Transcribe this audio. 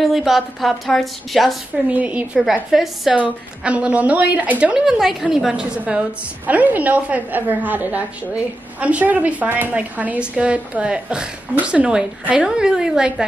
Really bought the Pop-Tarts just for me to eat for breakfast, so I'm a little annoyed. I don't even like Honey Bunches of Oats. I don't even know if I've ever had it, actually. I'm sure it'll be fine, like honey's good, but ugh, I'm just annoyed. I don't really like that.